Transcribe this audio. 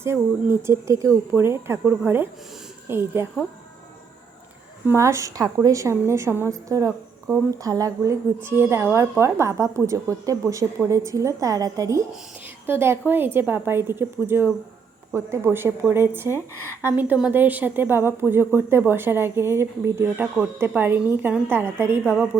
নিচের থেকে উপরে ঠাকুর ঘরে। এই দেখো, মা ঠাকুরের সামনে সমস্ত রকম থালাগুলি গুছিয়ে দেওয়ার পর বাবা পুজো করতে বসে পড়েছিল তাড়াতাড়ি। তো দেখো, এই যে বাবা এদিকে পুজো করতে বসে পড়েছে। আমি তোমাদের সাথে বাবা পুজো করতে বসার আগে ভিডিওটা করতে পারিনি, কারণ তাড়াতাড়ি বাবা।